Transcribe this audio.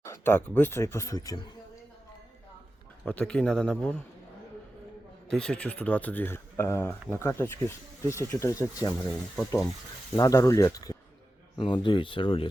Так, быстро и по сути. Вот такий надо набор. 1122 гривні. А, на карточке 1037 гривень. Потом надо рулетки. Ну, дивіться, рулетки.